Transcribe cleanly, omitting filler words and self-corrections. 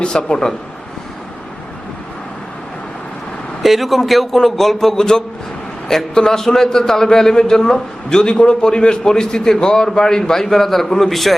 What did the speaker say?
Supporter. এরকম কেউ কোনো গল্প গুজব এক তো না শোনায় তো তালেবে আলেমের জন্য। যদি কোনো পরিবেশ পরিস্থিতি, ঘর বাড়ির ভাই বেড়াদার কোনো বিষয়।